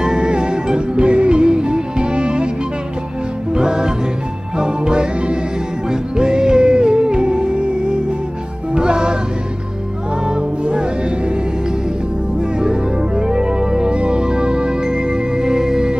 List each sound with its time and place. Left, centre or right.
0.0 s music: right
3.5 s music: centre
10.2 s music: right
12.4 s music: centre